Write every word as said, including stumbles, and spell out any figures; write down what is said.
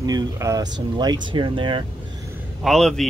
New, uh, some lights here and there. All of the